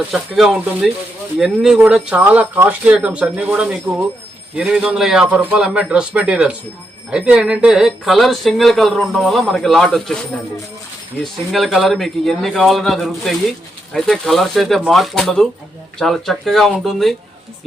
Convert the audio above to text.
చక్కగా ఉంటుంది. ఇవన్నీ కూడా చాలా కాస్ట్లీ ఐటమ్స్. అన్నీ కూడా మీకు 850 రూపాయలు అమ్మే డ్రెస్ మెటీరియల్స్. అయితే ఏంటంటే colour single colour ఉండడం వల్ల మనకి లాట్ వచ్చేసిందండి. ఈ సింగిల్ కలర్ మీకు ఎన్ని కావాలన్నా దొరుకుతాయి. అయితే కలర్స్ అయితే మార్పు ఉండదు, చాలా చక్కగా ఉంటుంది.